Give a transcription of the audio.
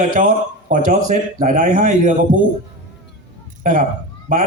อจอดพอจอดเสร็จรายได้ให้เรือก็พุ นะครับบ้าน